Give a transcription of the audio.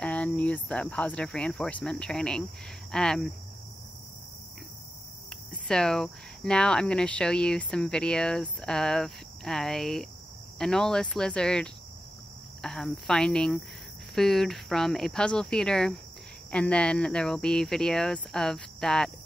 And use the positive reinforcement training. So now I'm going to show you some videos of a Anolis lizard finding food from a puzzle feeder, and then there will be videos of that